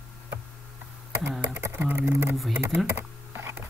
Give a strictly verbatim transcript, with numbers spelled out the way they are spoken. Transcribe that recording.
Point remove header.